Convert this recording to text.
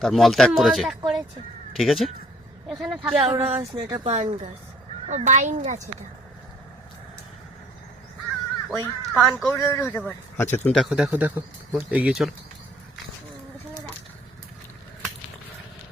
তার মল ত্যাগ করেছে। ত্যাগ করেছে। ঠিক আছে। এখানে থাকতে কেওড়া গাছ না, এটা পান গাছ। ও বাইন গাছ এটা। ওই পান কৌড়ে হতে পারে। আচ্ছা তুমি দেখো দেখো দেখো, এগিয়ে চলো। এখানে দেখ।